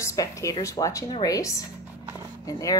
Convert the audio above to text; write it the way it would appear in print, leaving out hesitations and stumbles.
Spectators watching the race, and there.